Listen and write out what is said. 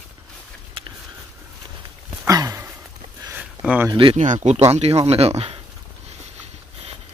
Rồi đến nhà cô Toán Tí Hon nữa.